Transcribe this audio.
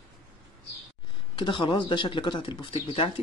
كده خلاص ده شكل قطعه البفتيك بتاعتي.